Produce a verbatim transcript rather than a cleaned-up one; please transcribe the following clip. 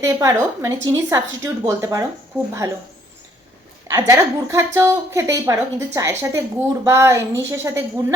পারো, মানে চিনির সাবস্টিটিউট বলতে পারো, খুব ভালো। আর যারা গুড় খাচ্ছ খেতেই পারো, কিন্তু চায়ের সাথে গুড় বা এমনি সাথে গুড় না।